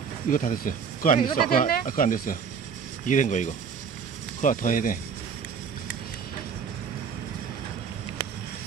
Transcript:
이거 다 됐어요. 그거 안 됐어. 이거 다 됐네? 그거 안 됐어요. 이게 된 거야, 이거. 그거 더 해야 돼.